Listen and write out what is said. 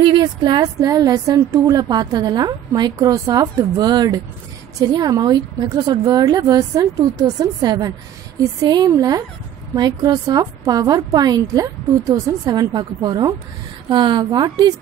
Previous கிளாஸில் lesson 2ல் பார்த்ததெல்லாம் மைக்ரோசாஃப்ட் வேர்டு, சரியா? மைக்ரோசாஃப்ட் வேர்டில் வெர்சன் 2007. இது சேமில் மைக்ரோசாஃப்ட் பவர் பாயிண்டில் 2007 பார்க்க போகிறோம். What is